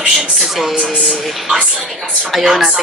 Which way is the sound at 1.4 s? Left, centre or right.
Centre.